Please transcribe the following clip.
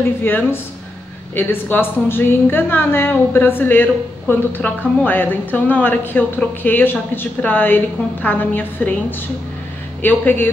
Bolivianos, eles gostam de enganar, né, o brasileiro quando troca moeda. Então, na hora que eu troquei, eu já pedi para ele contar na minha frente. Eu peguei.